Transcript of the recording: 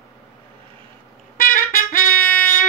(no speech)